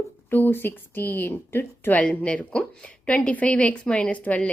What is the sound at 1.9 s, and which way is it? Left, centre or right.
A woman's voice, left.